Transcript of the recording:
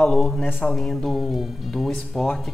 Valor nessa linha do esporte.